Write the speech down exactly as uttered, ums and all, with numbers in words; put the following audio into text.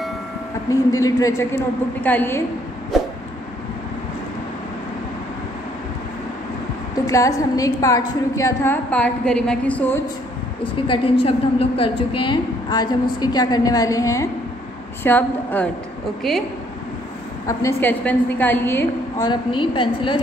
अपनी हिंदी लिटरेचर की नोटबुक निकालिए। तो क्लास हमने एक पाठ शुरू किया था, पाठ गरिमा की सोच। उसके कठिन शब्द हम लोग कर चुके हैं। आज हम उसके क्या करने वाले हैं, शब्द अर्थ। ओके, अपने स्केच पेन्स निकालिए और अपनी पेंसिल और।